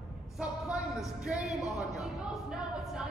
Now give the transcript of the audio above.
Stop playing this game, Anya. We both know it's not.